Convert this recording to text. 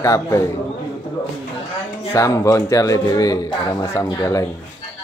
Kabeh. Sam boncel dhewe, ora masam geleng.